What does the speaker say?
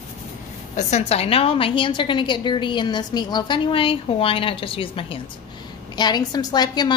But since I know my hands are going to get dirty in this meatloaf anyway, why not just use my hands? Adding some Slap Ya